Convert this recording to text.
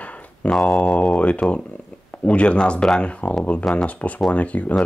No, je to úderná zbraň alebo zbraň na spôsobovanie nejakých